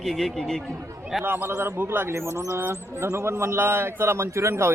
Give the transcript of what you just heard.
घे की, घे की. आम्हाला जरा भूक लागली म्हणून धनु पण म्हणला, चला मंचुरियन खाऊया.